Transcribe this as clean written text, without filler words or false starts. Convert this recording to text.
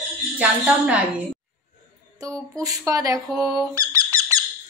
জানতাম না আগে। তো পুষ্পা দেখো।